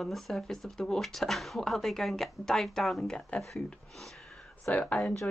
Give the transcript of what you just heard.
On the surface of the water while they go and dive down and get their food. So I enjoy.